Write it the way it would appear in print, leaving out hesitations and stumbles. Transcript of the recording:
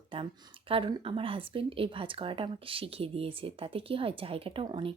কারণ আমার হাজব্যান্ড এই ভাঁজ করাটা আমাকে শিখিয়ে দিয়েছে। তাতে কি হয়, জায়গাটাও অনেক।